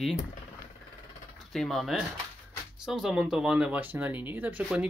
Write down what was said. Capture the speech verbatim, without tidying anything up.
Tutaj mamy, są zamontowane właśnie na linii i te przekładniki.